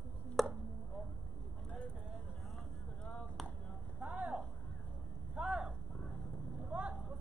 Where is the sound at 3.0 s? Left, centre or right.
Left.